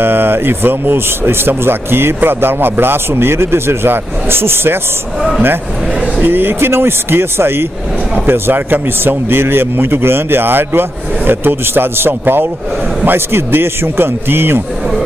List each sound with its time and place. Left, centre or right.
0.0 s speech: right
6.2 s speech: right